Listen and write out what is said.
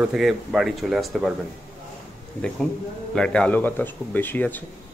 থেকে বাড়ি চলে আসতে পারবেন। দেখুন ফ্ল্যাটে আলো বাতাস খুব বেশি আছে।